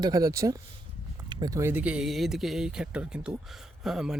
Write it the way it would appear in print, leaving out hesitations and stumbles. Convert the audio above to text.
দেখা যাচ্ছে। তো এইদিকে এই ক্ষেতটার কিন্তু মানে।